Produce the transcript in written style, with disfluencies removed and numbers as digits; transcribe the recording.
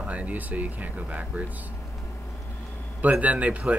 Behind you, so you can't go backwards. But then they put